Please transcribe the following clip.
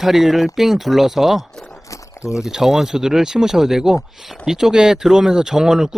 울타리를 삥 둘러서 또 이렇게 정원수들을 심으셔도 되고, 이쪽에 들어오면서 정원을